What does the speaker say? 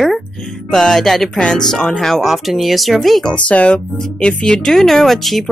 But that depends on how often you use your vehicle. So if you do know a cheaper